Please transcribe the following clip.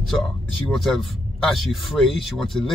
So she wants to have actually three. She wants to